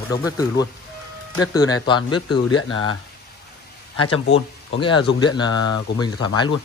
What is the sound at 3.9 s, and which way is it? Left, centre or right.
Speech, left.